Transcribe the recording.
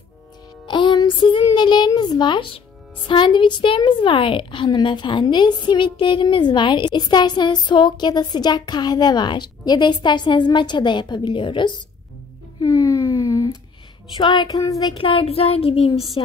Sizin neleriniz var? Sandviçlerimiz var hanımefendi. Simitlerimiz var. İsterseniz soğuk ya da sıcak kahve var. Ya da isterseniz matcha da yapabiliyoruz. Şu arkanızdakiler güzel gibiymiş ya.